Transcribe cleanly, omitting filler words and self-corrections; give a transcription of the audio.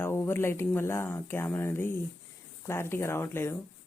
Over lighting వల్ల camera అనేది క్లారిటీగా రావట్లేదు.